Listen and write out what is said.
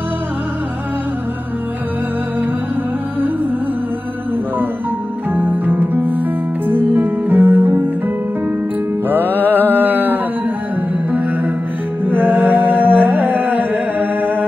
الله.